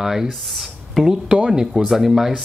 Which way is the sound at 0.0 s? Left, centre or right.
Centre.